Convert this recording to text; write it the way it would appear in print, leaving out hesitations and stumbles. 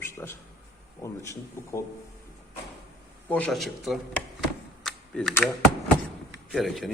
Onun için bu kol boşa çıktı. Biz de gerekeni